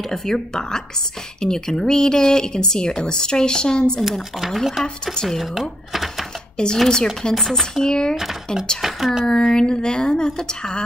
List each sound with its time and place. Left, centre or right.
0.1 s speech: centre
4.4 s speech: centre
4.8 s speech: centre
5.4 s speech: centre
6.6 s speech: centre
7.3 s speech: centre
7.9 s speech: centre
8.8 s speech: centre
9.2 s speech: centre